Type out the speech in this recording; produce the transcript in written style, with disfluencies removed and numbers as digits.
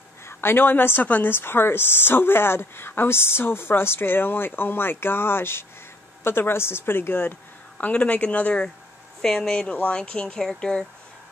I know I messed up on this part so bad. I was so frustrated. I'm like, oh my gosh. But the rest is pretty good. I'm gonna make another fan-made Lion King character.